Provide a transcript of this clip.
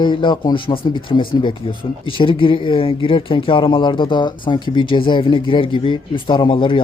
Konuşmasını bitirmesini bekliyorsun. İçeri girerkenki aramalarda da sanki bir cezaevine girer gibi üst aramaları.